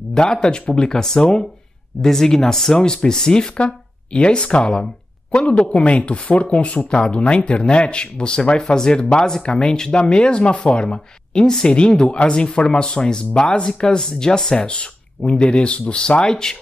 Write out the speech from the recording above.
data de publicação, designação específica e a escala. Quando o documento for consultado na internet, você vai fazer basicamente da mesma forma, inserindo as informações básicas de acesso, o endereço do site.